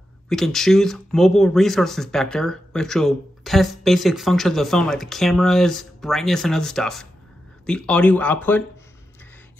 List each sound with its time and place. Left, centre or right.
0.3 s speech: centre